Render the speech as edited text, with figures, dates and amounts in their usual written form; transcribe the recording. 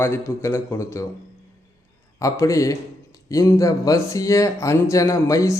பாதிப்புகளை கொடுத்துரும். அப்படி இந்த வசிய அஞ்சன மை.